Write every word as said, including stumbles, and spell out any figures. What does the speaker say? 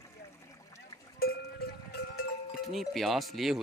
इतनी प्यास लिए हुए।